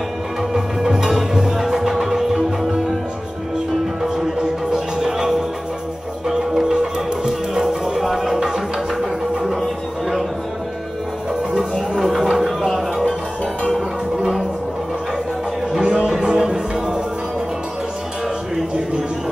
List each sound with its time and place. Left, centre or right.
0.4 s music: centre
4.4 s music: centre
12.0 s music: centre
15.7 s a sound: right
16.2 s music: right